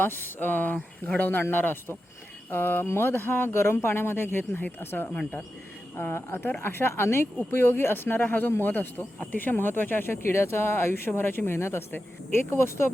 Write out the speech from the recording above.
घडवून आणणारा असतो. मध हा गरम पाण्यामध्ये घेत नाहीत असं म्हणतात. तर अशा अनेक उपयोगी असणारा हा जो मध असतो, अतिशय महत्त्वाच्या अशा किड्याचा आयुष्यभराची मेहनत असते. एक वस्तू.